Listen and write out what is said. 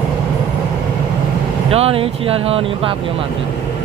1207啊，1208不要慢点。